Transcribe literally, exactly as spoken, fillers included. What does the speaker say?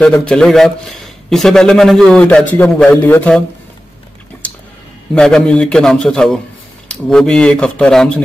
तक चलेगा। इससे पहले मैंने जो हिटाची का मोबाइल लिया था, मेगा म्यूजिक के नाम से था वो वो भी एक हफ्ता आराम से।